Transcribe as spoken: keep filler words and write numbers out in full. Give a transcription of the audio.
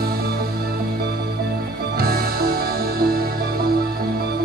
(no speech)